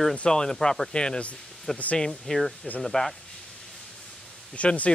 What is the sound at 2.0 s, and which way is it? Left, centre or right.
Speech, centre.